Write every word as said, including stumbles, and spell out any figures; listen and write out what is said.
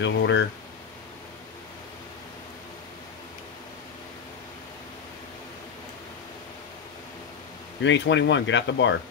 Build order. You ain't twenty-one. Get out the bar.